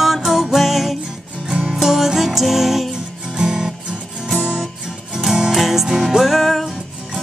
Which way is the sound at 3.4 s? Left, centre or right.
Centre.